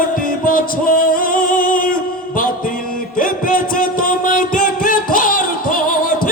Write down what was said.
কোটি বছর, বাতিল কেঁপেছে তোমায় দেখে থর থর।